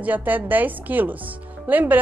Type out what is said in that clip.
De até 10 quilos. Lembrando